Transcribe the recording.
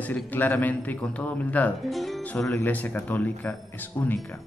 Decir claramente y con toda humildad, solo la Iglesia Católica es única.